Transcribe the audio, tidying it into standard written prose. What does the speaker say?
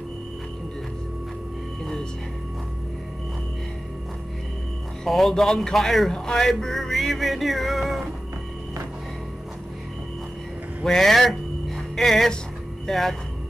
You can do this. You can do this. Hold on, Kyre. I believe in you. Where is that?